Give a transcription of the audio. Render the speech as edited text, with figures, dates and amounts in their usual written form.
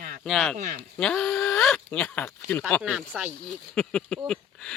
ยาก ตักน้ำ ยากยากพี่น้อง ตักน้ำใส่อีก